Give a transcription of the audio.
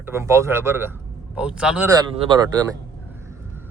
पण पावसाळा बरं का, पाऊस चालू जरी झाला तर बरं वाटतं का नाही?